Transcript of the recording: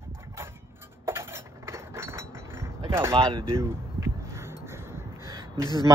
I got a lot to do. This is my